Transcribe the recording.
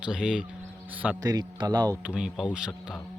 हे सातेरी तलाव तुम्ही पाहू शकता.